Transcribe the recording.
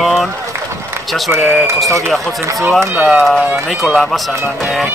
Itsaso ere kostautia jotzen zuan, da nahiko lan bazan han.